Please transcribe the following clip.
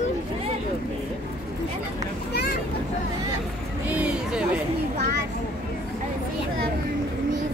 Hier zijn wij. Niet waar.